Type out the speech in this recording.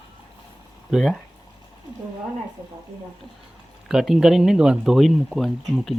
જોયા? ધોવાના છે, કાપી નાખો. કટિંગ કરીને નહીં ધોવાનું, ધોઈને મૂકવાની, મૂકી.